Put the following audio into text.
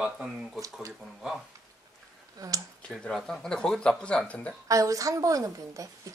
왔던 곳 거기 보는 거야? 응. 길 들어갔던? 근데 거기도 나쁘지 않던데? 아니, 우리 산 보이는 view인데.